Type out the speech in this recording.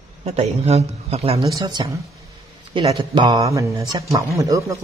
Nó tiện hơn, hoặc làm nước sốt sẵn. Với lại thịt bò mình xắt mỏng mình ướp nó.